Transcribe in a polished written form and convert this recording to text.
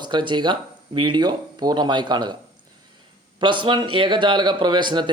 Subscribe ചെയ്യുക, video പൂർണ്ണമായി കാണുക. +1 ഏകജാലക പ്രവേശനത്തിന്.